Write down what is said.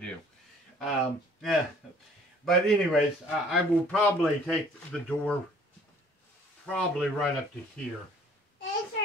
Do. Yeah. But anyways, I will probably take the door probably right up to here.